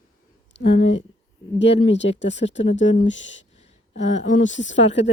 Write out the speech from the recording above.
Hani gelmeyecek de sırtını dönmüş. Onu siz fark